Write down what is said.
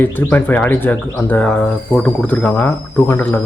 3.5 audio jack அந்த போர்ட்டும் கொடுத்துருக்காங்க. 200.